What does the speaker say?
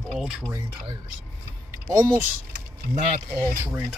All-terrain tires. Almost not all-terrain.